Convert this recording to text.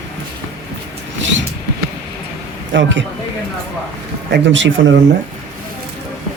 ওকে, একদম শিফনের ওড়না।